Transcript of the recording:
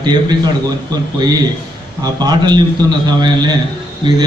Tape record కొనుక్కొని పోయి ఆ పాటలు నింపుతున్న సమయంలో మీకు.